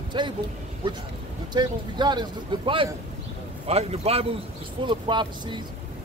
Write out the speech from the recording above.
Table, which the table we got is the Bible. All right, and the Bible is full of prophecies.